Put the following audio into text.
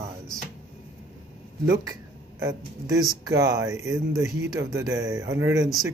Look at this guy in the heat of the day, 106.